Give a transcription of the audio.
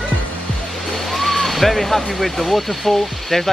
Very happy with the waterfall. There's